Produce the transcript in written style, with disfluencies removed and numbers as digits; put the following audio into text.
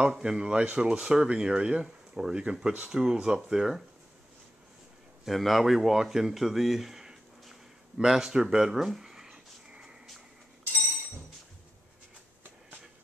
Out in a nice little serving area, or you can put stools up there. And now we walk into the master bedroom.